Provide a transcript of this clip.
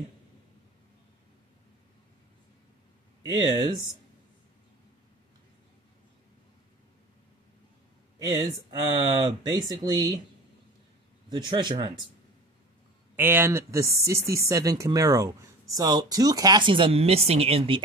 Is basically the Treasure Hunt and the 67 Camaro. So two castings are missing in the